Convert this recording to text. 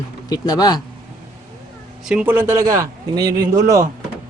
Fit na ba? Simple lang talaga. Tingnan nyo rin dulo.